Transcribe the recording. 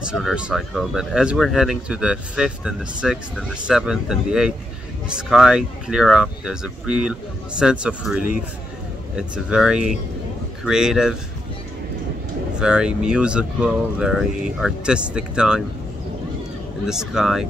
Cislunar cycle. But as we're heading to the 5th and the 6th and the 7th and the 8th, the sky clear up. There's a real sense of relief. It's a very creative, very musical, very artistic time in the sky.